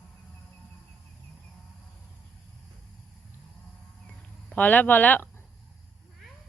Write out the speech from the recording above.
พอแล้วพอแล้ว